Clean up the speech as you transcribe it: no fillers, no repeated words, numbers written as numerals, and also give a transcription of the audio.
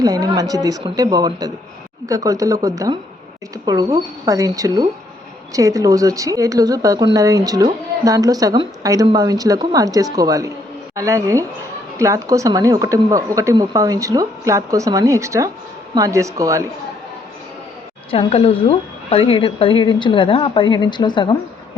Lining మంచిది తీసుకుంటే బాగుంటుంది. ఇంకా కొలతలోకి వద్దాం. ఎత్తు పొడుగు 10 ఇంచులు, చేతి లూజ్ 11.5 ఇంచులు, దాంట్లో సగం 5.25 ఇంచులకు మార్క్ చేసుకోవాలి. అలాగే క్లాత్ కోసమని 1.75 ఇంచులు క్లాత్ కోసమని ఎక్స్ట్రా మార్క్ చేసుకోవాలి. చంక లూజు 17 ఇంచులు కదా, ఆ 17 ఇంచులో సగం.